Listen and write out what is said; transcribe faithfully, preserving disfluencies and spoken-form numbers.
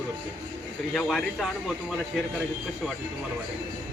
करतोय. तर ह्या वारीचा अनुभव तुम्हाला शेअर करायचे, कसे वाटले तुम्हाला वारी?